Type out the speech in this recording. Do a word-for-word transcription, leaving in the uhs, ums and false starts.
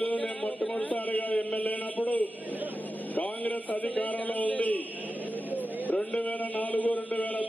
నేను మొట్టమొదటిసారిగా ఎమ్మెల్యే అయినప్పుడు కాంగ్రెస్ అధికారంలో ఉంది. రెండు వేల నాలుగు రెండు వేల.